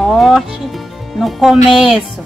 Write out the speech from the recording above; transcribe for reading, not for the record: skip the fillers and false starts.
Forte. No começo.